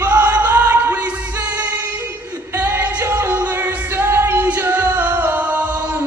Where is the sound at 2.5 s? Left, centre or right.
Right.